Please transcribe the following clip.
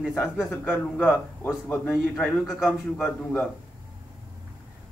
Licence भी हासिल कर लूँगा और उसके बाद मैं ये ड्राइविंग का काम शुरू कर दूँगा।